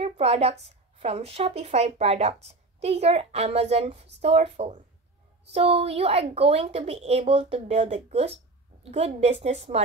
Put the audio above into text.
Your products from Shopify products to your Amazon storefront. So you are going to be able to build a good business model.